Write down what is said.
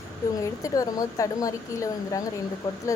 இவங்க எடுத்துகிட்டு வரும்போது தடுமாறி கீழே விழுந்துறாங்க. 2 குடத்துல.